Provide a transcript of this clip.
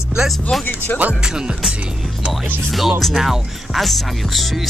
Let's vlog each other. Welcome to my vlogs. Now, as Samuel Sue.